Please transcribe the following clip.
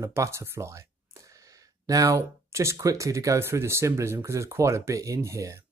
A butterfly. Now, just quickly to go through the symbolism, because there's quite a bit in here.